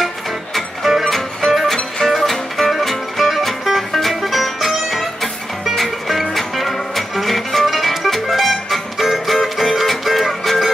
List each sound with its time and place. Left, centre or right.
1.0 s music: centre